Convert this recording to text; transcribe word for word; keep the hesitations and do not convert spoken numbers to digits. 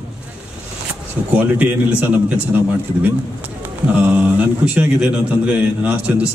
So quality ಏನಿಲ್ಲ sir, ನಮ್ಮ ಕೆಲಸ ನಾವು ಮಾಡ್ತಿದ್ವಿ. ನನ್ಗೆ ಖುಷಿಯಾಗಿದೆ ಏನು ಅಂತಂದರೆ, ನಾಸ್ ಚಂದು.